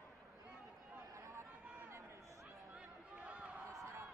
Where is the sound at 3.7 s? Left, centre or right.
Right.